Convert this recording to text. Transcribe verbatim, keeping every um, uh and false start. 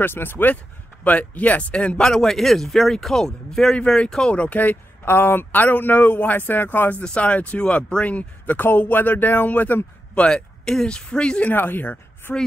Christmas with. But yes, and by the way, it is very cold. Very, very cold, okay? Um, I don't know why Santa Claus decided to uh, bring the cold weather down with him, but it is freezing out here. Freezing.